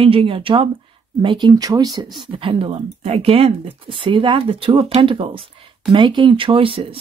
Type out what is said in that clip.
Changing your job, making choices, the pendulum. Again, see that? The Two of Pentacles, making choices.